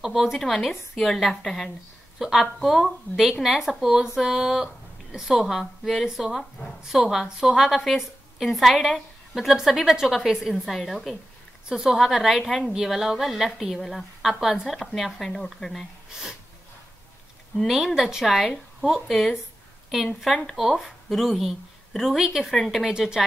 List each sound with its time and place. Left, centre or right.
0.0 s a woman's voice: centre
2.1 s a woman's voice: centre
11.7 s speech: centre
12.0 s a woman's voice: centre
17.9 s a woman's voice: centre
22.9 s speech: centre